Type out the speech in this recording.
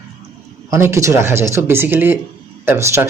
অনেক কিছু রাখা যায়। So basically abstract.